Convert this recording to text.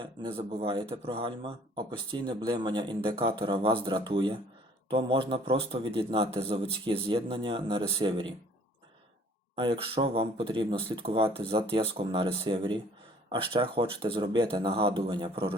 Не забуваєте про гальма, а постійне блимання індикатора вас дратує, то можна просто від'єднати заводські з'єднання на ресивері. А якщо вам потрібно слідкувати за тиском на ресивері, а ще хочете зробити нагадування про